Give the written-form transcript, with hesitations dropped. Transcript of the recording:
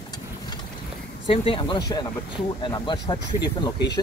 Same thing, I'm gonna shoot at number 2 and I'm gonna try 3 different locations.